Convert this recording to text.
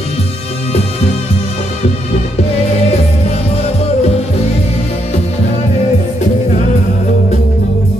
Es un amor por ti tan esperado.